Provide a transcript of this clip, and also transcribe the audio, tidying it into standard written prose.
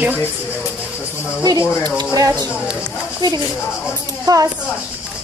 Vidi, prejač. Vidi, vidi. Pas.